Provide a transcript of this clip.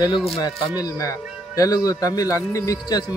తెలుగు మే, తమిళ్ మే, తెలుగు తమిళ్ అన్ని మిక్స్ చేసి.